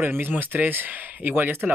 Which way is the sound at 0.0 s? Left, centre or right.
Right.